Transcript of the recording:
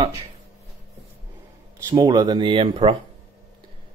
Much smaller than the Emperor.